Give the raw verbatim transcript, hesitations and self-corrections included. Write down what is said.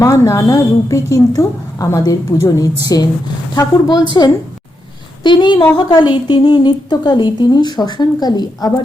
মা নানা রূপে কিন্তু আমাদের পুজো নিচ্ছেন। ঠাকুর বলছেন, তিনি মহাকালী, তিনি নিত্যকালী, তিনি শ্মশানকালী, আবার।